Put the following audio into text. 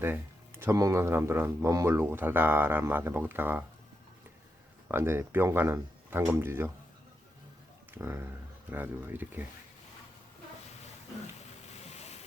네, 처음 먹는 사람들은 멋 모르고 달달한 맛에 먹다가 완전히 뿅 가는 담금주죠. 그래가지고 이렇게.